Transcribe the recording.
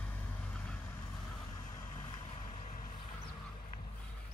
(no speech)